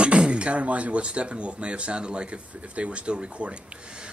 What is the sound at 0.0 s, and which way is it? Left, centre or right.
Speech, right.